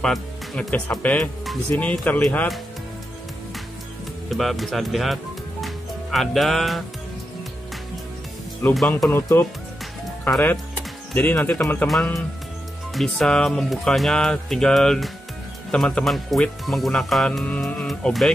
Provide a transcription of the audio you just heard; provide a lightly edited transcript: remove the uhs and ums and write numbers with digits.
Tempat ngecas HP. Di sini terlihat, coba bisa dilihat, ada lubang penutup karet. Jadi nanti teman-teman bisa membukanya, tinggal teman-teman kuit menggunakan obeng.